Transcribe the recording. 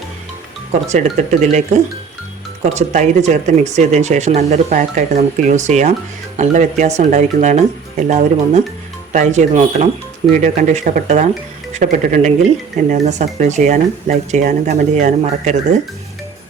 കുറച്ചെടുത്തിട്ട് ഇതിലേക്ക് കുറച്ച് തൈര് ചേർത്ത് മിക്സ് ചെയ്തതിന് ശേഷം നല്ലൊരു പാക്കായിട്ട് നമുക്ക് യൂസ് ചെയ്യാം. നല്ല വ്യത്യാസം ഉണ്ടായിരിക്കുന്നതാണ്. എല്ലാവരും ഒന്ന് ട്രൈ ചെയ്ത് നോക്കണം. വീഡിയോ കണ്ട് ഇഷ്ടപ്പെട്ടിട്ടുണ്ടെങ്കിൽ എന്നെ ഒന്ന് സബ്സ്ക്രൈബ് ചെയ്യാനും ലൈക്ക് ചെയ്യാനും കമൻറ്റ് ചെയ്യാനും മറക്കരുത്.